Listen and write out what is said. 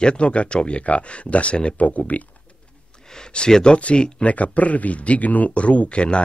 Jednoga čovjeka da se ne pogubi. Svjedoci neka prvi dignu ruke na